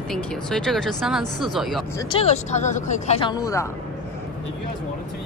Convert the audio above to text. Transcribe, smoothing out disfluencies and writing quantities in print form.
Thank you。所以这个是3.4万左右。这个是他说是可以开上路的。 If you guys wanted to,